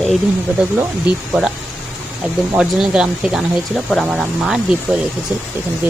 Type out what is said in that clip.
এই ধনে পাতাগুলো ডিপ করা, একদম অরিজিনাল গ্রাম থেকে আনা হয়েছিল, পর আমার মা ডিপ করে রেখেছিল। এখানে।